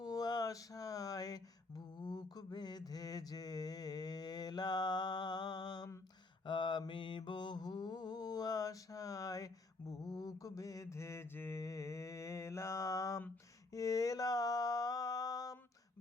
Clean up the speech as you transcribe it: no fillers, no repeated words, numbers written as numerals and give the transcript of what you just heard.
আশায় বুক বেঁধে জেলাম, আমি বহু আশায় বুক বেঁধে জেলাম, এলাম।